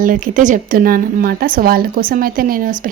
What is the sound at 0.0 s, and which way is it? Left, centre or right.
A woman's voice, right.